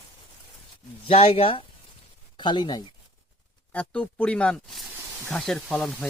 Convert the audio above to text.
জায়গা খালি নাই, এত পরিমাণ ঘাসের ফলন হয়ে।